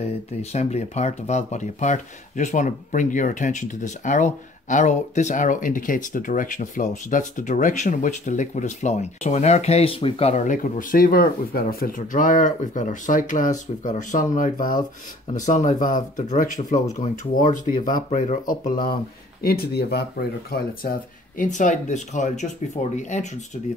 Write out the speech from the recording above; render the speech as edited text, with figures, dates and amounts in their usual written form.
The assembly apart, the valve body apart. I just want to bring your attention to this arrow. This arrow indicates the direction of flow. So that's the direction in which the liquid is flowing. So in our case, we've got our liquid receiver, we've got our filter dryer, we've got our sight glass, we've got our solenoid valve, and the solenoid valve, the direction of flow is going towards the evaporator, up along into the evaporator coil itself. Inside this coil, just before the entrance to the